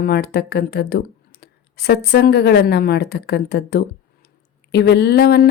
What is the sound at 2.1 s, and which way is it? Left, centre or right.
Speech, left.